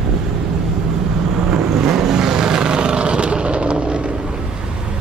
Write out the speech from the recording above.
(no speech)